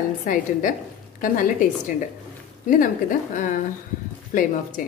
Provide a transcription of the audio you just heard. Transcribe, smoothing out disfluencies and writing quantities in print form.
Balance ആയിട്ടുണ്ട്, നല്ല taste ഉണ്ട്. ഇനി നമുക്കിത് ഫ്ലെയിം ഓഫ് ചെയ്യാം.